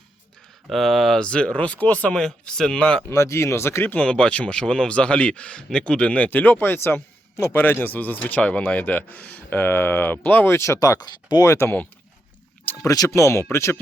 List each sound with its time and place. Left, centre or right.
0.7 s speech: centre
1.2 s speech: centre
2.2 s speech: centre
3.1 s speech: left
3.9 s a man's voice: centre; by 10.5 s left
10.5 s speech: left
12.7 s a sound: left
13.1 s speech: left